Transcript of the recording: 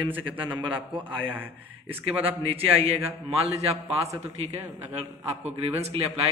में से कितना नंबर आपको आया है। इसके बाद आप नीचे आइएगा, मान लीजिए आप पास है तो ठीक है, अगर आपको ग्रीवेंस के लिए अप्लाई।